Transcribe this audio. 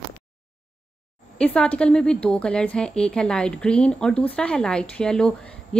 इस आर्टिकल में भी दो कलर्स हैं, एक है लाइट ग्रीन और दूसरा है लाइट येलो। ये।